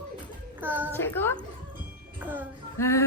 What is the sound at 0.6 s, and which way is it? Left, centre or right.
Speech, centre.